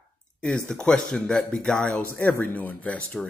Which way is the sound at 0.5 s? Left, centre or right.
Centre.